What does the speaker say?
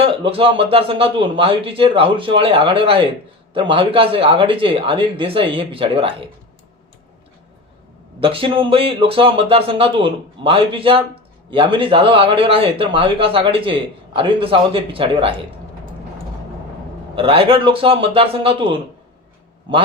लोकसभा मतदारसंघातून महायुतीचे राहुल शेवाळे आघाडीवर आहेत, तर महाविकास आघाडीचे अनिल देसाई हे पिछाडीवर आहेत. दक्षिण मुंबई लोकसभा मतदारसंघातून महायुतीच्या यामिनी जाधव आघाडीवर आहेत, तर महाविकास आघाडीचे अरविंद सावंत हे पिछाडीवर आहेत. रायगड लोकसभा मतदारसंघातून.